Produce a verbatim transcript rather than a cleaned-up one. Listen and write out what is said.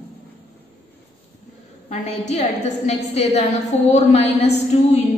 One eighty. അടുത്ത next ഏതാണ്? Four minus two.